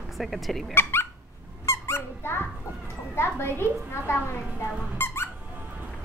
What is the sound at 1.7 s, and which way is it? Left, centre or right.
Squeak, left.